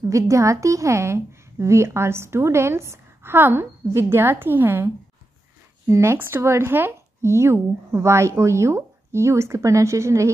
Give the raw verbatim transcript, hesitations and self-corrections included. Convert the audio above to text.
विद्यार्थी हैं। We are students, हम विद्यार्थी हैं। नेक्स्ट वर्ड है you, Y O U, you. इसके प्रोनाउंसिएशन रहेगी।